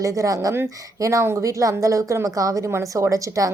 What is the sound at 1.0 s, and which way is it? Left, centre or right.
A woman's voice, right.